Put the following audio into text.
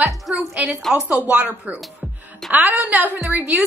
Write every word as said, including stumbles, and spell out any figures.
Sweat proof and it's also waterproof. I don't know, from the reviews.